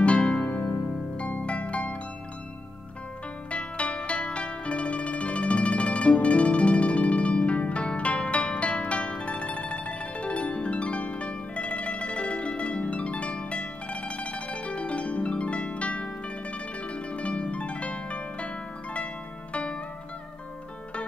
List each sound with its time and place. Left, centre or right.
0.0 s harp: left
0.5 s music: left
1.1 s music: left
3.5 s music: left
19.5 s zither: left